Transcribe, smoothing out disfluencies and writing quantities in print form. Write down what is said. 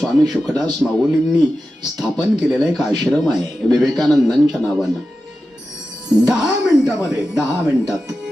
स्वामी शुकदास माऊलींनी स्थापन केलेला एक आश्रम आहे विवेकानंदांच्या नावानं. 10 मिनिटामध्ये, 10 मिनिटात.